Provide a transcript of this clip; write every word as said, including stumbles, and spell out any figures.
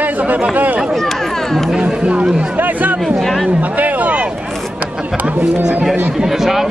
Dai, Samu! Matteo!